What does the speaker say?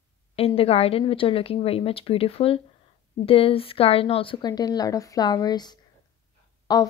in the garden which are looking very much beautiful. This garden also contains a lot of flowers of